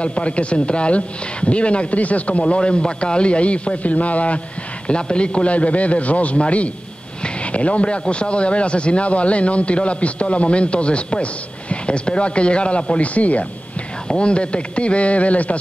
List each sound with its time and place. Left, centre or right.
0.0 s a man's voice: left
4.8 s a man's voice: left
14.0 s speech: left